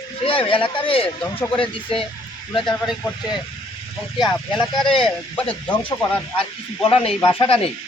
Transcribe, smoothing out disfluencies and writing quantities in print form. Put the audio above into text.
সে এলাকারে ধ্বংস করে দিছে, চোরাচারবারি করছে এবং কি এলাকারে মানে ধ্বংস করার আর কিছু বলা নেই, ভাষাটা নেই।